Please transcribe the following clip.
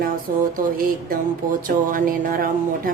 બનાવશો તો એકદમ પોચો અને નરમ મોઢા.